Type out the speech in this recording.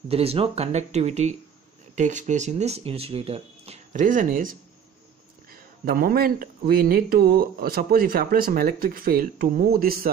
There is no conductivity takes place in this insulator. Reason is, the moment we need to, suppose if you apply some electric field to move this